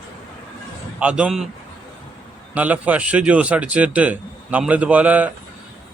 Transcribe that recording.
അതും നല്ല fresh juice അടിച്ചിട്ട് നമ്മളിതുപോലെ.